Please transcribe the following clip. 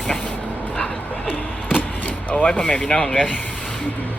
โอ้ย พ่อแม่พี่น้องเอ้ย